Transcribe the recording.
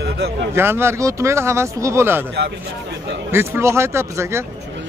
Yanvarga o'tmaydi, hammasi tug'ib bo'ladi. Necha pul baho aytyapmiz, aka?